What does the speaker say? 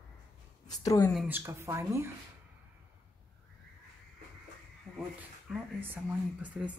Встроенными шкафами. Вот. Ну и сама непосредственно.